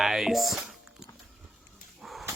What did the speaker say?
Nice.